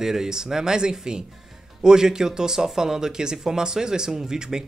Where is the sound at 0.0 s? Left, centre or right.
Centre.